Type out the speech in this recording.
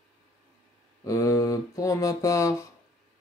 Pour ma part,